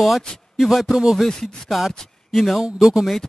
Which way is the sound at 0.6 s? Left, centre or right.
Centre.